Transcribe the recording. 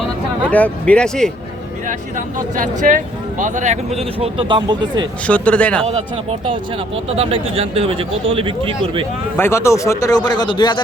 এটা 82। 82 দাম তো চাচ্ছে, বাজারে এখন পর্যন্ত 70 দাম বলতেছে। 70 দেয় না, পাওয়া যাচ্ছে না, পর্তা হচ্ছে না। পর্তা দামটা একটু জানতে হবে যে কত হলে বিক্রি করবে। ভাই কত? 70-এর উপরে কত? 2000।